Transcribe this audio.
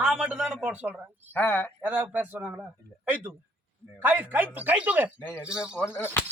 நான் மட்டும் தானே போட சொல்றேன். ஏதாவது பேச சொன்னாங்களா? கை தூக்கு, கை கை கை தூக்கு. நான் எதுவுமே போடல.